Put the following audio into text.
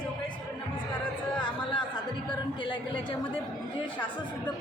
जो काही सूर्यनमस्काराचं आम्हाला सादरीकरण केलं गेलं, याच्यामध्ये म्हणजे शास्त्रशुद्ध.